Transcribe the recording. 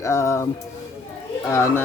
Na.